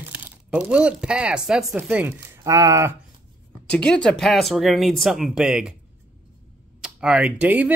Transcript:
But will it pass? That's the thing. To get it to pass, we're going to need something big. All right, David.